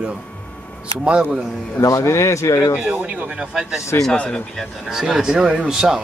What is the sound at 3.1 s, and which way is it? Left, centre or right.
Speech, right.